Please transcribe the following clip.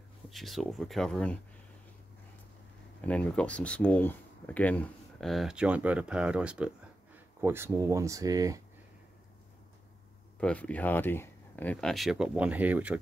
which is sort of recovering. And then we've got some small, again, giant bird of paradise, but quite small ones here. Perfectly hardy. And actually I've got one here which I